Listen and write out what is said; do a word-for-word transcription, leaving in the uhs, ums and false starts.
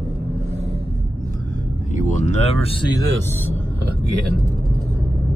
You will never see this again.